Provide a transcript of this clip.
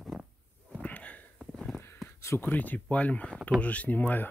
С укрытий пальм тоже снимаю.